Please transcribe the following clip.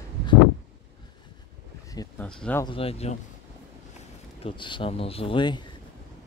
Фитнес-зал зайдем. Тут санузлы.